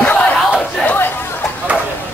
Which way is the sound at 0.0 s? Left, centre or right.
Left.